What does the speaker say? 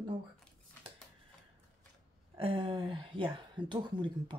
Nog. Ja, en toch moet ik hem pakken.